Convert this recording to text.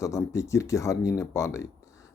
Та там п'ятірки гарні не падають.